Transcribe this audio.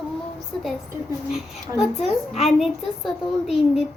Button and it's a subtle.